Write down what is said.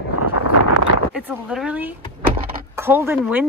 It's literally cold and windy.